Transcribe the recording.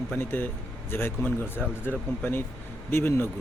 কোম্পানিতে যে ভাই কমেন্ট করছে, আল জাজিরা কোম্পানির বিভিন্ন।